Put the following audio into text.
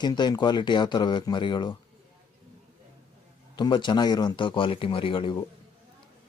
ಕ್ಕಿಂತ ಇನ್ನು ಕ್ವಾಲಿಟಿ ಯಾವ ಥರ ಬೇಕು ಮರಿಗಳು? ತುಂಬ ಚೆನ್ನಾಗಿರುವಂಥ ಕ್ವಾಲಿಟಿ ಮರಿಗಳಿವು.